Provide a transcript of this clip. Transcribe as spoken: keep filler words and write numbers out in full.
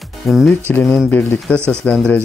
Ünlü ikilinin birlikte səsləndirəcəyi.